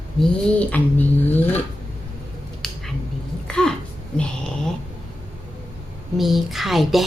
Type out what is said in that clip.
นี่อันนี้ อันนี้ค่ะแหม มีไข่แด